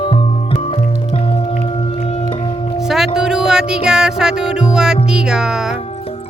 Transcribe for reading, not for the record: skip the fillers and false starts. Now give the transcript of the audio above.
Satu, dua, tiga, satu, dua, tiga.